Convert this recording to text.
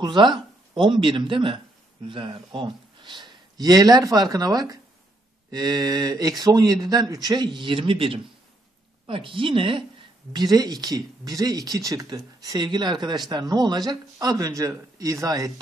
9'a 10 birim değil mi? Güzel, 10. Y'ler farkına bak. Eksi 17'den 3'e 20 birim. Bak yine 1'e 2. 1'e 2 çıktı. Sevgili arkadaşlar ne olacak? Az önce izah ettim.